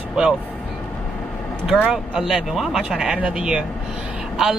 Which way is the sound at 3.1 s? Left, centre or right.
Right.